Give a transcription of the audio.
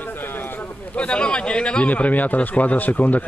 Viene premiata la squadra seconda.